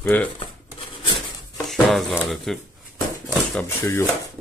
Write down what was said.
Ve şarj aleti, başka bir şey yok.